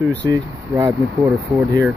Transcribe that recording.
Susie, Rodney Porter Ford here.